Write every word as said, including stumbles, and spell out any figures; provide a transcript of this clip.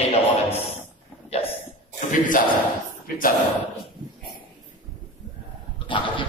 Lawrence. Yes. Repeat bicara. Repeat bicara. Kata.